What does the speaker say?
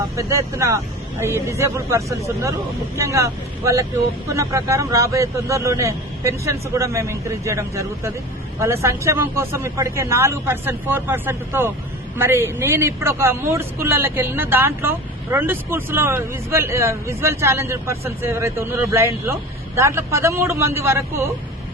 పెద్ద ఎత్తున ఈ డిజేబుల్ పర్సన్స్ ఉన్నారు. ముఖ్యంగా వాళ్ళకి ఒప్పుకున్న ప్రకారం రాబోయే తొందరలోనే పెన్షన్స్ కూడా మేము ఇంక్రీజ్ చేయడం జరుగుతుంది. వాళ్ళ సంక్షేమం కోసం ఇప్పటికే 4%, 4% తో మరి నేను ఇప్పుడు ఒక 3 స్కూళ్లకి వెళ్ళిన దాంట్లో 2 స్కూల్స్ లో visual challenge persons ఎవరైతే ఉన్నారో బ్లైండ్ లో, దాంట్లో 13 మంది వరకు.